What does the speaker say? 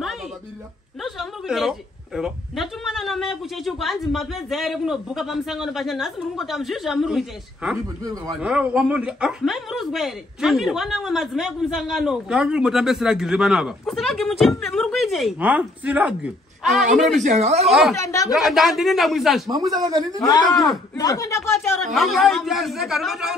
Ndozvamuri kuita izvi. Ndatumwa nana mai kuchechi uko, hanzi mapedza here kunobhuka pamusangano pacha nhasi? Muri kungota zvii zvamuri kuita izvi? Wamondi. Mai, muruzwa here? Mamirwa namwe madzimai kumusangano uko. Tari mutambe siragi zvepanapa. Kusiragi muri kuitei? Ha? Siragi. Ndandini ndamwisazve. Mamwisa kanga nini? Ndakuenda kotaura. Angaitazeka.